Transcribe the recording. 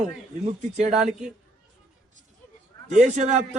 విముక్తి చేయడానికి దేశవ్యాప్త.